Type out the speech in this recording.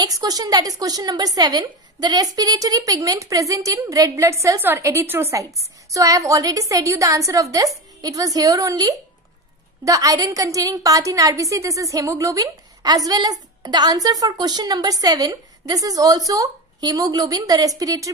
Next question, that is question number 7. The respiratory pigment present in red blood cells or erythrocytes. So I have already said you the answer of this. It was here only. The iron containing part in RBC, this is hemoglobin, as well as the answer for question number 7, this is also hemoglobin, the respiratory